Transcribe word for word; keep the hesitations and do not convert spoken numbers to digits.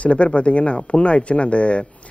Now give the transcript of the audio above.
சில பேர் பார்த்தீங்கன்னா புண்ணாயிடுச்சுன்னா அந்த